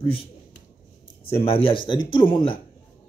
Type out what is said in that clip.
Plus. C'est mariage. C'est-à-dire tout le monde là.